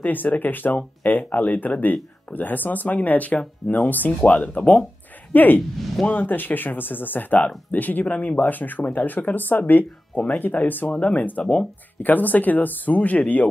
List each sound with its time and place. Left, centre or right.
0.0 s speech: left
10.9 s speech: left
11.1 s speech: left